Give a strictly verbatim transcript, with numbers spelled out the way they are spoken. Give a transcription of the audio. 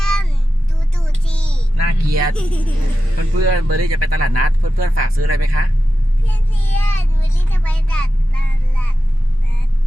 นดูดูที น่าเกลียด เพื่อนๆเบอร์รี่จะไปตลาดนัด เพื่อนๆฝากซื้ออะไรไหมคะ เพื่อนเพื่อนวันนี้จะไปตัดตลาดนัด